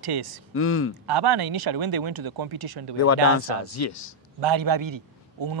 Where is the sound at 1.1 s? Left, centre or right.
Right.